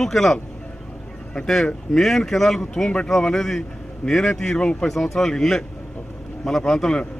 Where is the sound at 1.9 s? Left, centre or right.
Centre.